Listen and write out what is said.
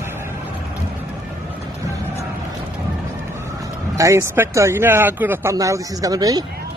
Hey Inspector, you know how good a thumbnail this is going to be?